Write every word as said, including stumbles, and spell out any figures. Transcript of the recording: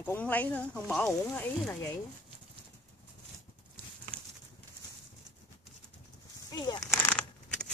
Cũng lấy nữa, không bỏ uổng, ý là vậy.